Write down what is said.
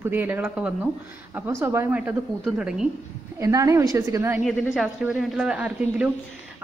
പുതിയ ഇലകളൊക്കെ വന്നു. അപ്പോൾ സ്വാഭാവികമായിട്ടത് പൂത്തും തുടങ്ങി എന്നാണ് ഞാൻ വിശ്വസിക്കുന്നത്. ഇനി ഇതിന്റെ ശാസ്ത്രീയപരമായിട്ടുള്ള ആർക്കെങ്കിലും